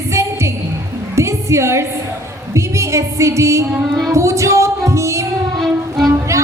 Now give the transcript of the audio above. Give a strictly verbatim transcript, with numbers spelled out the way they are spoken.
Presenting this year's B B S C D Pujo theme.